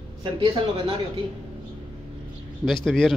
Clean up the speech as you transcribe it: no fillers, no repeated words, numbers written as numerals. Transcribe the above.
Se empieza el novenario aquí. De este viernes.